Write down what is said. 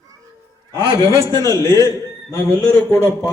ಆ ವ್ಯವಸ್ಥೆನಲ್ಲಿ ನಾವೆಲ್ಲರೂ ಕೂಡ.